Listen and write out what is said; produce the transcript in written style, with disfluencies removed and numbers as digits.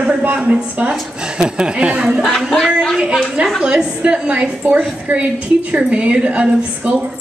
Her bat mitzvah, and I'm wearing a necklace that my fourth grade teacher made out of skull.